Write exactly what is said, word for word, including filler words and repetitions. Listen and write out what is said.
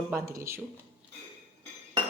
બાંધી લઈશું.